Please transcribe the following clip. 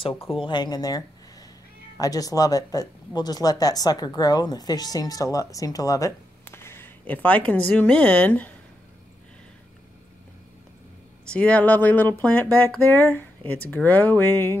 So cool hanging there. I just love it, but we'll just let that sucker grow, and the fish seem to love it. If I can zoom in, see that lovely little plant back there? It's growing.